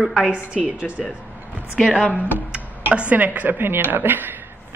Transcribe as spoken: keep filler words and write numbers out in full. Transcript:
Iced tea, it just is. Let's get um a cynic's opinion of it.